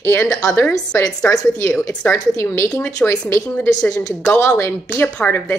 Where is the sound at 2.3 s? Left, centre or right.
Left.